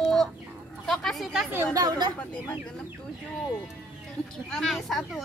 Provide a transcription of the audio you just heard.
Sok kasih, kasih, udah. 4, 5, 6, 7. Ambil satu.